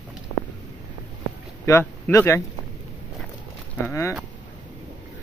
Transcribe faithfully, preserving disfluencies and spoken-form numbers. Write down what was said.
Chưa? Nước kìa anh. Đó.